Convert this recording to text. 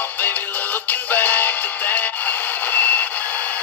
Baby, looking back to that.